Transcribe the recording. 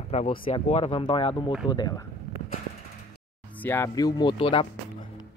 Pra você agora, vamos dar uma olhada no motor dela. Se abrir o motor da...